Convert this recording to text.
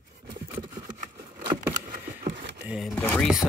And the reason